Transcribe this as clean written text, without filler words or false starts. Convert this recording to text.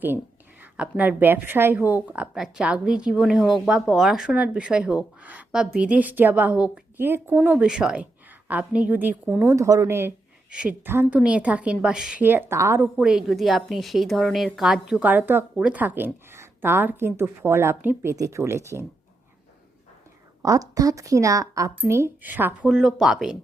আপনার ব্যবসায় হোক, আপনার চাকরি জীবনে হোক, বা পড়াশোনার বিষয় হোক, বা বিদেশ যাওয়া হোক, যে কোনো বিষয় আপনি যদি কোনো ধরনের সিদ্ধান্ত নিয়ে থাকেন বা তার উপরে যদি আপনি সেই ধরনের কার্যকারিতা করে থাকেন, তার কিন্তু ফল আপনি পেতে চলেছেন। অর্থাৎ কিনা আপনি সাফল্য পাবেন।